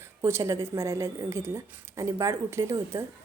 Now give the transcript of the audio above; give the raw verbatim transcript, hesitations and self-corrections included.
पोछा लगेच मारायला घेतला आणि बाळ उठलेलं होतं.